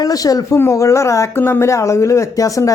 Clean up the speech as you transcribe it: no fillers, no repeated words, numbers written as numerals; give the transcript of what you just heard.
ഷെൽഫും മുകളിലെ റാക്കും തമ്മിൽ അളവിൽ വ്യത്യാസം.